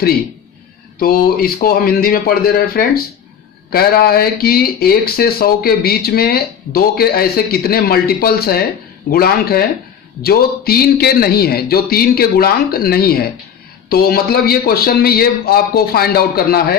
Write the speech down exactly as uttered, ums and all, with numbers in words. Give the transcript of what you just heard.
three. तो इसको हम हिंदी में पढ़ दे रहे हैं फ्रेंड्स। कह रहा है कि एक से सौ के बीच में दो के ऐसे कितने मल्टीपल्स हैं, गुणांक हैं, जो तीन के नहीं हैं, जो तीन के गुणांक नहीं है। तो मतलब ये क्वेश्चन में ये आपको फाइंड आउट करना है।